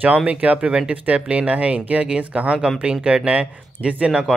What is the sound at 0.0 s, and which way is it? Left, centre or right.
Speech, right.